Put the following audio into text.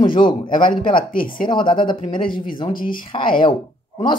Jogo é válido pela terceira rodada da primeira divisão de Israel. O nosso